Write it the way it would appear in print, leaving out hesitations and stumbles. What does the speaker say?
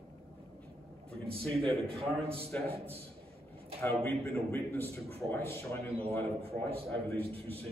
We can see there the current stats, how we've been a witness to Christ, shining the light of Christ over these two